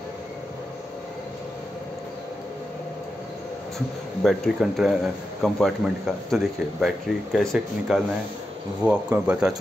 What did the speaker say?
Battery compartment का। तो देखिए बैटरी कैसे निकालना है वो आपको मैं बता।